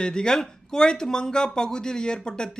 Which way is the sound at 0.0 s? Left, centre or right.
Centre.